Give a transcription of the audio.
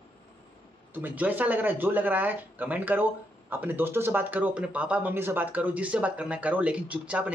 तुम्हें जैसा लग रहा है, जो लग रहा है कमेंट करो, अपने दोस्तों से बात करो, अपने पापा मम्मी से बात करो, जिससे बात करना है करो, लेकिन चुपचाप।